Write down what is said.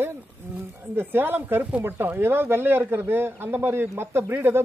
இந்த சேலம் கருப்பு மட்டும் ஏதாவது வெள்ளையா இருக்கிறது அந்த மாதிரி மற்ற பிரீடு ஏதாவது.